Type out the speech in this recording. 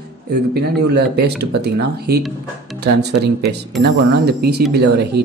இதுக்கு பின்னாடி உள்ள பேஸ்ட்டு பார்த்திங்கன்னா heat transferring paste. என்ன பண்ணணும்னா இந்த பிசிபியில் வர ஹீட்.